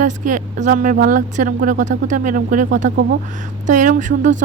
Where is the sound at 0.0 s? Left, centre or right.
Right.